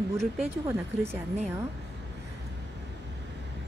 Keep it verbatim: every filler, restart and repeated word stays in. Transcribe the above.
물을 빼주거나 그러지 않네요.